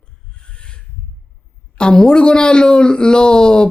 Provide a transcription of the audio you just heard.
ఆ మూడు గుణాలలో.